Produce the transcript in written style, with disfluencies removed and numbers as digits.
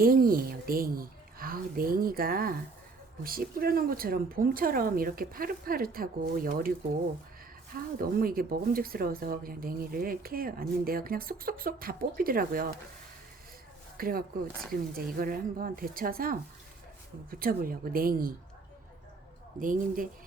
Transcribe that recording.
냉이에요, 냉이. 아우, 냉이가 뭐 씨 뿌려놓은 것처럼 봄처럼 이렇게 파릇파릇하고 여리고, 아, 너무 이게 먹음직스러워서 그냥 냉이를 캐 왔는데요. 그냥 쏙쏙쏙 다 뽑히더라고요. 그래갖고 지금 이제 이거를 한번 데쳐서 붙여보려고. 냉이인데.